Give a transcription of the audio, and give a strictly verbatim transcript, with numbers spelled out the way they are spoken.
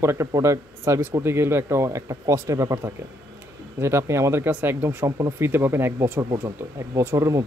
পর একটা product service করতে গেলেও একটা একটা কস্টের ব্যাপার থাকে, যেটা আপনি আমাদের কাছে একদম সম্পূর্ণ ফ্রিতে পাবেন এক বছর পর্যন্ত। এক বছরের মধ্যে।